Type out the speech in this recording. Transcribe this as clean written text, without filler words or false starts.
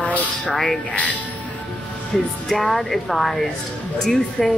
Try again. His dad advised, do things.